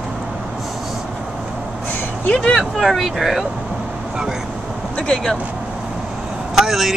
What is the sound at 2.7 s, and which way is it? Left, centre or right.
Speech, centre.